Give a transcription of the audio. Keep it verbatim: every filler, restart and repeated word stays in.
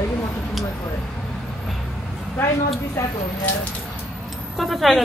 Try not this at home, यार। कस्तो try?